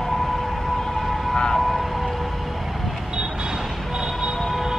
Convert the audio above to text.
हाँ।